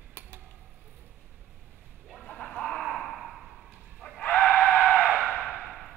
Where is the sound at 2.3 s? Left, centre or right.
Left.